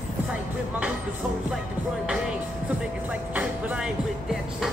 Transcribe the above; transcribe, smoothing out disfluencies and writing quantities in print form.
Tight with my Lucas hoes like to run game. Some niggas like to trip, but I ain't with that trip.